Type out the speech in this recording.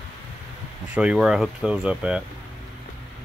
I'll show you where I hooked those up at.